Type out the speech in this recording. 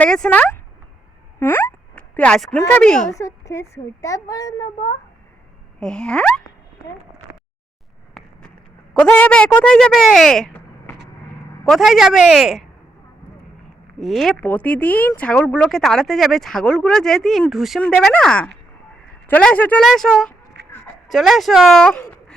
লেগেছে না? হুম, তুই আইসক্রিম খাবি? ওষুধ খেয়ে সোয়েটার পরে নেবো। হ্যাঁ, কোথায় যাবে? কোথায় যাবে? কোথায় যাবে? এ প্রতিদিন ছাগলগুলোকে তাড়াতে যাবে। ছাগলগুলো যেদিন ঢুসুম দেবে না। চলে এসো, চলে এসো, চলে এসো।